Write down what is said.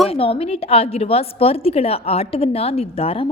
Nominate ಆಗಿರುವ ಸ್ಪರ್ಧಿಗಳ ಆಟವನ್ನ ನಿರ್ಧಾರ.